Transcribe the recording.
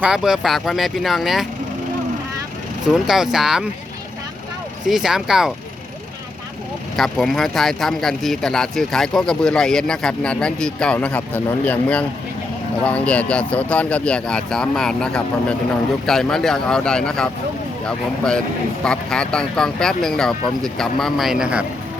ขอเบอร์ฝากพ่อแม่พี่น้องนะ 093 439 ครับผมเฮาทายทำกันที่ตลาดซื้อขายโคกระบือร้อยเอ็ดนะครับนัดวันที่9นะครับ ถนนเลี่ยงเมือง ระหว่างแยกยโสธรกับแยกอาจสามารถนะครับพ่อแม่พี่น้องอยู่ไกลมาเลือกเอาได้นะครับ เดี๋ยวผมไปปรับขาตั้งกล้องแป๊บหนึ่งเดี๋ยวผมจะกลับมาใหม่นะครับ